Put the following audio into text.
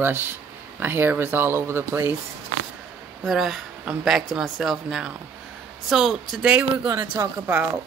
Rush. My hair was all over the place, but I'm back to myself now. So today we're going to talk about